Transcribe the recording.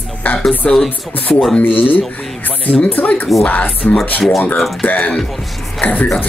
Episodes for me seem to like last much longer than every other